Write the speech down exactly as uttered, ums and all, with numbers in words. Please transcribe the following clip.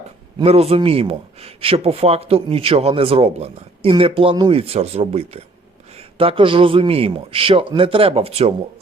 Ми розуміємо, що по факту нічого не зроблено і не планується зробити. Також розуміємо, що не треба в цьому.